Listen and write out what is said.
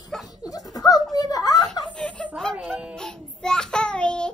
You just poked me in the eye. Sorry. Sorry.